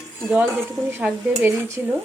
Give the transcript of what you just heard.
জল যেটুকুনি শাক দিয়ে বেরিয়েছিল।